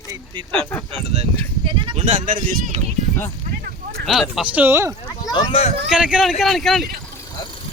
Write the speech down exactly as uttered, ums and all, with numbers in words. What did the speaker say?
ఇట్లా ఇట్లా అంటున్నాడు దాన్ని. ఉండు, అందరు తీసుకుందాం. ఫస్ట్ అమ్మ. ఇక్కడ ఇక్కడ ఇక్కడ ఇక్కడ.